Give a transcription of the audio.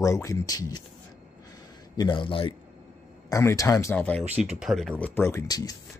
Broken teeth. You know, like, how many times now have I received a Predator with broken teeth?